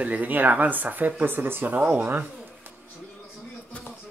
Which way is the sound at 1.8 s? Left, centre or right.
Right.